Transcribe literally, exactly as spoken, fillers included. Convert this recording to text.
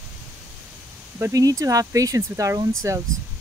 But we need to have patience with our own selves.